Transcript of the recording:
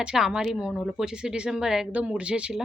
আজকে আমারই মন হলো, 25শে ডিসেম্বর একদম মুরঝে ছিলাম।